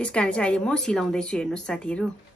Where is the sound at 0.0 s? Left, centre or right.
Centre.